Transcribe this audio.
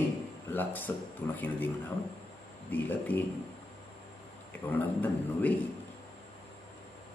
ලක්ෂ 3 කියන දීමනාව දීලා තියෙන්නේ. එපමණක්ද නොවේයි.